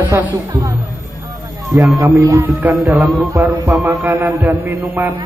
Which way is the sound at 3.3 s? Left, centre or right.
Right.